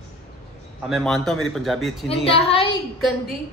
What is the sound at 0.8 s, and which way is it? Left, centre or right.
Speech, centre.